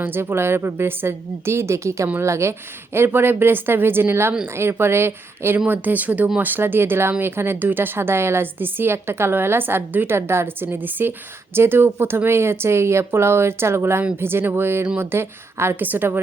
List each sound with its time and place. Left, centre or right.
0.0 s a woman's voice: right
6.5 s a woman's voice: right